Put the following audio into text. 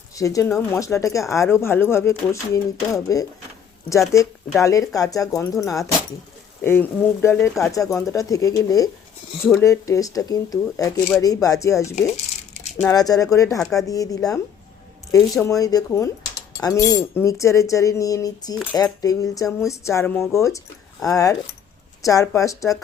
সেজন্য মশলাটাকে আরও ভালোভাবে কষিয়ে নিতে হবে যাতে ডালের কাঁচা গন্ধ না থাকে। এই মুগ ডালের কাঁচা গন্ধটা থেকে গেলে ঝোলের টেস্টটা কিন্তু একেবারেই বাজে আসবে। নাড়াচাড়া করে ঢাকা দিয়ে দিলাম। এই সময় দেখুন আমি মিক্সচারের জারে নিয়ে নিচ্ছি 1 টেবিল চামচ চার মগজ আর 4-5টা।